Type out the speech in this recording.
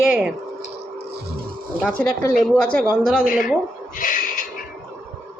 গাছের একটা লেবু আছে, গন্ধরাজ লেবু।